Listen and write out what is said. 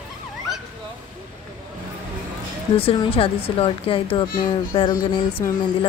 दूसरे में शादी से लौट के आई तो अपने पैरों के नेल्स में मेहंदी।